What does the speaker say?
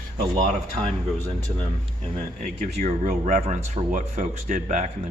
A lot of time goes into them, and it gives you a real reverence for what folks did back in the